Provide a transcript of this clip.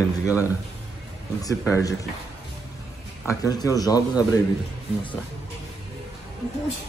Galera. A gente se perde aqui. Aqui onde tem os jogos, abre aí, vida. Vou mostrar.